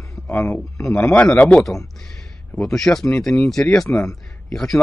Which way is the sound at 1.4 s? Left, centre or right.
Centre.